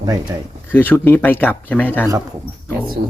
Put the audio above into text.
ได้ คือชุดนี้ไปกลับใช่ไหมอาจารย์ ครับผม โอ้